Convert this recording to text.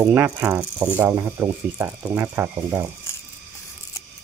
หน้าผากของเรานะครับ ตรงศีรษะตรงหน้าผากของเรา